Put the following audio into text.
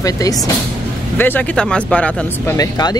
Veja que tá mais barata no supermercado.